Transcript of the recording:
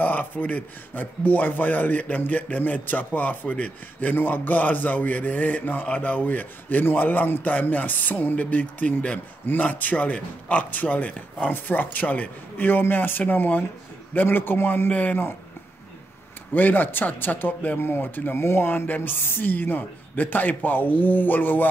Off with it. A boy violate them, get them head chop off with it. You know a Gaza way, there ain't no other way. You know a long time me I sound the big thing them. Naturally, actually, and fracturally. You know me I say no man, them look man there, you know. Where that chat chat up them mouth, you know. More want them see, you know, the type of whole we.